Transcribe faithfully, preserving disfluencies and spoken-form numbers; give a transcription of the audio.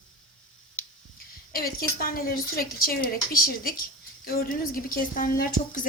Evet, kestaneleri sürekli çevirerek pişirdik. Gördüğünüz gibi kestaneler çok güzel.